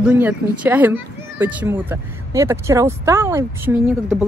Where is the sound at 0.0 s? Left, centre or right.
Centre.